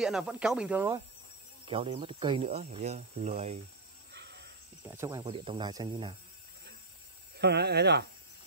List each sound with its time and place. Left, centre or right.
0.0 s speech: centre
1.7 s speech: centre
4.1 s a sound: right
4.8 s speech: centre
7.3 s speech: right